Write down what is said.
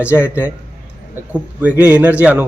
मजा येते, खूप वेगळी एनर्जी अनुभव.